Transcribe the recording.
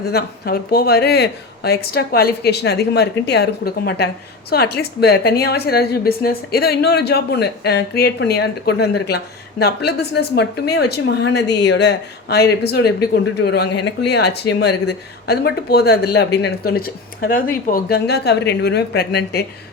அதுதான் அவர் போவார், extra qualification அதிகமாக இருக்குன்ட்டு யாரும் கொடுக்க மாட்டாங்க. So at least தனியாகவாச்சும் ஏதாச்சும் பிஸ்னஸ், ஏதோ இன்னொரு ஜாப் ஒன்று க்ரியேட் பண்ணி கொண்டு வந்திருக்கலாம். இந்த அப்பள பிஸ்னஸ் மட்டுமே வச்சு மகாநதியோட 1000 எபிசோடு எப்படி கொண்டுட்டு வருவாங்க, எனக்குள்ளேயே ஆச்சரியமாக இருக்குது. அது மட்டும் போதாதில்ல அப்படின்னு எனக்கு தோணுச்சு. அதாவது இப்போது கங்கா காவிரி ரெண்டு பேருமே ப்ரெக்னென்ட்டு.